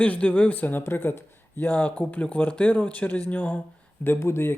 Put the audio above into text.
Ти ж дивився, наприклад, я куплю квартиру через нього, де буде.